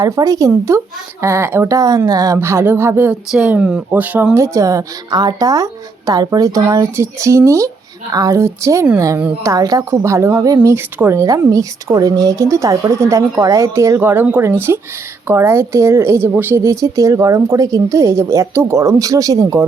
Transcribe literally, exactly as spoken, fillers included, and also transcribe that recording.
তারপরে কিন্তু ওটা ভালোভাবে হচ্ছে ওর সঙ্গে আটা, তারপরে তোমার হচ্ছে চিনি আর হচ্ছে তালটা খুব ভালোভাবে মিক্সড করে নিলাম। মিক্সড করে নিয়ে কিন্তু তারপরে কিন্তু আমি কড়াইয়ে তেল গরম করে নিয়েছি। কড়াইয়ে তেল এই যে বসিয়ে দিয়েছি, তেল গরম করে কিন্তু এই যে এত গরম ছিল সেদিন, গরম।